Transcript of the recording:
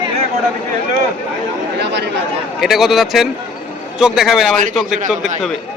এটা কত যাচ্ছেন? চোখ দেখাবেন আমাদের, চোখ দেখতে হবে।